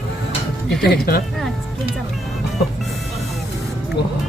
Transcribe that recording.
진짜 괜찮아? 응, 괜찮아. 와.